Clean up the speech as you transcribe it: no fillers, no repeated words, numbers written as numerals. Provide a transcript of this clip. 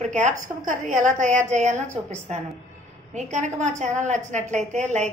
ఇప్పుడు capsicum curry ఎలా తయారు చేయాలో చూపిస్తాను. మీకు కనుక మా ఛానల్ నచ్చినట్లయితే లైక్.